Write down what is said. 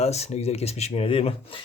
Ne güzel kesmişim yine, değil mi?